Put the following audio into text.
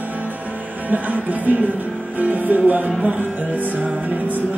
Now I can feel if it were not a sound.